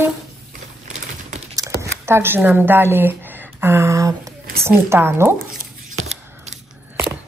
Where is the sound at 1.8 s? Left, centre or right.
Right.